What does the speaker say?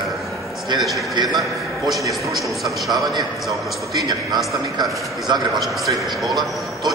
Sljedećeg tjedna počinje stručno usavršavanje za oko stotinjak nastavnika iz zagrebačkih srednjih škola. To